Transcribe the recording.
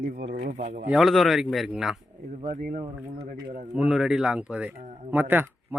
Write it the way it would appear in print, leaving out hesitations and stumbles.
போடுறவங்க பார்க்கலாம். எவ்வளோ தூரம் வரைக்கும் போயிருக்குங்கண்ணா? இது பார்த்தீங்கன்னா ஒரு 300 அடி வராது. 300 அடி லாங் போகுது. மொத்தம்.